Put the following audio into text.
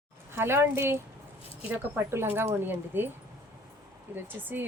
Hello అండి, ఇది ఒక పట్టు లంగా ఓణి అండి. ఇది వచ్చేసి.